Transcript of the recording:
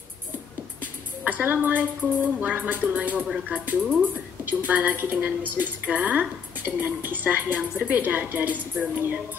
Assalamualaikum warahmatullahi wabarakatuh. Jumpa lagi dengan Miss Wiska dengan kisah yang berbeda dari sebelumnya.